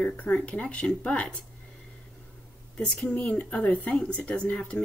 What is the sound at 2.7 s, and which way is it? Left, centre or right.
Speech, centre.